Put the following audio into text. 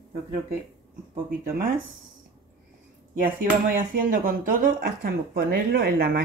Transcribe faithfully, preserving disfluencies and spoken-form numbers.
Yo creo que un poquito más. Y así vamos a ir haciendo con todo hasta ponerlo en la máquina.